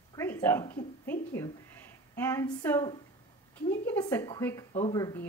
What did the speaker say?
Great, so. Thank you. And so can you give us a quick overview